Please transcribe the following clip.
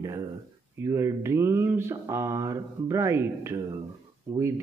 Your dreams are bright. With.